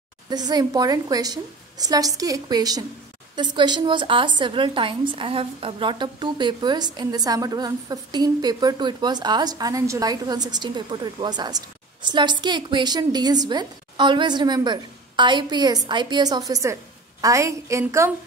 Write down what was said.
This is an important question. Slutsky equation. This question was asked several times. I have brought up two papers. In December 2015 paper 2 it was asked, and in July 2016 paper 2 it was asked. Slutsky equation deals with, always remember, IPS, IPS officer, I income,